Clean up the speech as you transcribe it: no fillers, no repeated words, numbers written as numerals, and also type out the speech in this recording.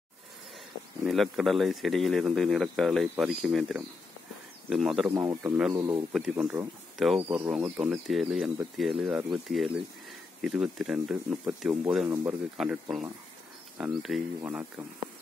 நிலக்கடலை செடியிலிருந்து நிலக்கடலை பறிக்கும் இயந்திரம். இது மதுரை மாவட்டம் மேலூரில் உற்பத்தி பண்ணுறோம். தேவைப்படுறவங்க 97 87 67 22 39 நம்பருக்கு கான்டாக்ட் பண்ணலாம். நன்றி, வணக்கம்.